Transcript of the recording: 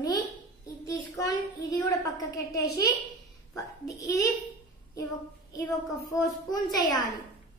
ఇది తీసుకొని ఇది కూడా పక్కకెట్టేసి ఇవి ఒక 4 స్పూన్స్ వేయాలి.